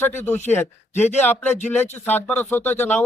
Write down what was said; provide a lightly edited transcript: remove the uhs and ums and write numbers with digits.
दोषी आहेत. जे जे आपल्या जिल्ह्याची सातबारा स्वतःच्या नाव.